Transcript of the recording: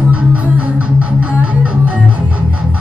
Wanna run, hide it away.